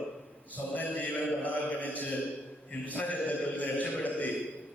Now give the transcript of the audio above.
സ്വന്തം ജീവൻ തൃണവൽഗണിച്ച് ഹിംസ്രജന്തുക്കളിൽ നിന്ന് രക്ഷപ്പെടുത്തി.